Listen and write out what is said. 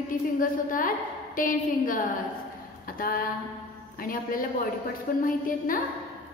किती फिंगर्स होतात? 10 फिंगर्स. आता आणि आपल्याला बॉडी पार्ट्स पण माहिती आहेत ना?